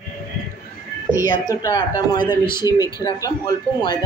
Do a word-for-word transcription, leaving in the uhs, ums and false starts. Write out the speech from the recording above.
এই এতটা আটা ময়দা মিশিয়ে মেখে রাখলাম, অল্প ময়দা।